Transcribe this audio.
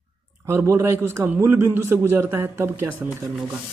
और बोल रहा है कि उसका मूल बिंदु से गुजरता है, तब क्या समीकरण होगा।